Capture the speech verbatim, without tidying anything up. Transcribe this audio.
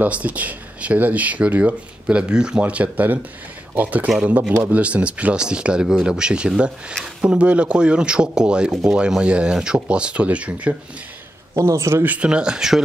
Plastik şeyler iş görüyor. Böyle büyük marketlerin atıklarında bulabilirsiniz plastikleri böyle bu şekilde. Bunu böyle koyuyorum. Çok kolay kolayıma yani çok basit oluyor çünkü. Ondan sonra üstüne şöyle.